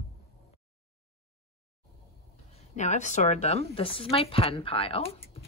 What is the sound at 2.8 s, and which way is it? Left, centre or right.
A woman's voice, left.